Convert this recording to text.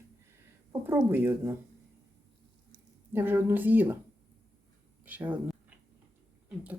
Попробую одну. Я вже одну з'їла. Ще одну.